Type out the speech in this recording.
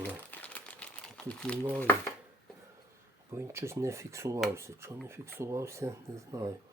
Тут є новий. Бо він щось не фіксувався. Чого не фіксувався, не знаю.